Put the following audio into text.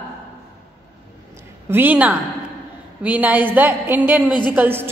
Veena. Veena is the Indian musical.